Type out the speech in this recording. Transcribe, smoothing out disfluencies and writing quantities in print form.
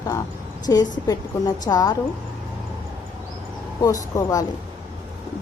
చేసి పెట్టుకున్న చారు పోసుకోవాలి.